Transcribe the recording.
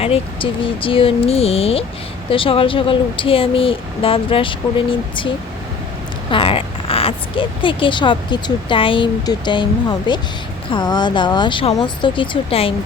আরেকটি ভিডিও নিয়ে। তো সকাল সকাল উঠে আমি দাঁত ব্রাশ করে নিচ্ছি। আর আজকের থেকে সব কিছু time to time হবে, খাওয়া দাওয়া সমস্ত কিছু টাইম।